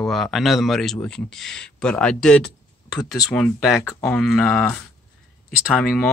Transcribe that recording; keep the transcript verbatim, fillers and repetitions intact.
Uh, I know the motor is working, but I did put this one back on uh, its timing.